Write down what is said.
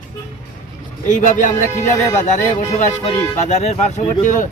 এইভাবে আমরা কিভাবে বাজারে বসবাস করি? বাজারের পার্শ্ববর্তী।